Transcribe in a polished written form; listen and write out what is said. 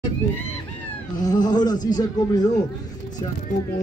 Ahora sí se acomodó. Se acomodó.